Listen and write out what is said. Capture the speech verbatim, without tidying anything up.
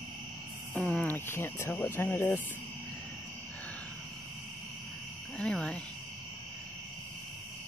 Mm, I can't tell what time it is. Anyway.